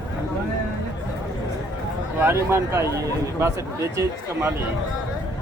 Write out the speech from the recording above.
तो आर्यमान काय आहे? 62 42 का माल आहे.